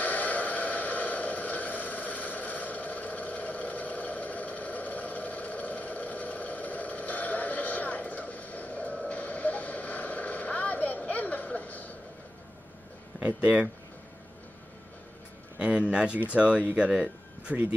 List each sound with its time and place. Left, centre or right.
0.0 s a sound: left
13.2 s speech: right
15.6 s speech: right
17.5 s speech: right